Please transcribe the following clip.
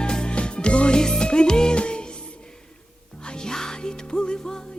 Двоє спинились, а я відпливаю.